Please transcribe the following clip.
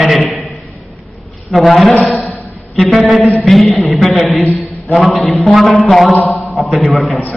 Added. The virus hepatitis B and hepatitis, one of the important cause of the liver cancer.